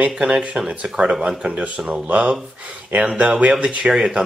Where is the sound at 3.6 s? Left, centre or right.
Right.